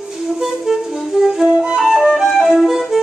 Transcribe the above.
(no speech)